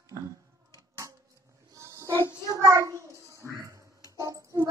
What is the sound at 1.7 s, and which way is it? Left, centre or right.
Child singing, right.